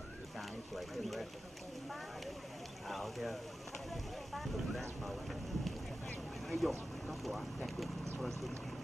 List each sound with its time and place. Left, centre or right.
0.4 s a sound: centre
2.9 s speech: centre
3.9 s vehicle: centre
6.5 s speech: centre